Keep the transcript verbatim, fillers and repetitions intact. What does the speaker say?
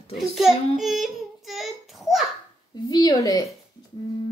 Attention. Un, deux, trois. Violet.